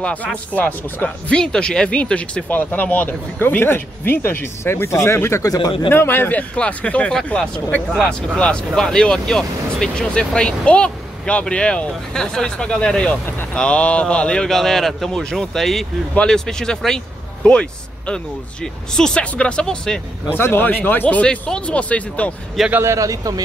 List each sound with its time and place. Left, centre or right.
0.0 s speech: left
1.3 s speech: centre
2.5 s speech: left
5.9 s speech: left
6.5 s speech: left
14.5 s a man's voice: centre
20.3 s speech: left
21.2 s speech: left
22.8 s speech: right